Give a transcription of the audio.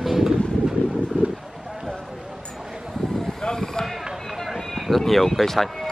Rất nhiều cây xanh.